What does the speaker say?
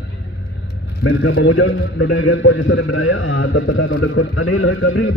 ᱢᱮᱱᱠᱷᱟᱱ ᱵᱟᱵᱩᱡᱚᱱ ᱱᱚᱰᱮ ᱜᱮ ᱯᱚᱡᱤᱥᱚᱱ ᱨᱮ ᱢᱮᱱᱟᱭᱟ ᱟᱨ ᱛᱚᱛᱚᱠᱷᱟᱱ ᱱᱚᱰᱮ ᱠᱷᱚᱱ ᱚᱱᱤᱞ ᱦᱚᱭ ᱠᱟᱵᱨᱤ।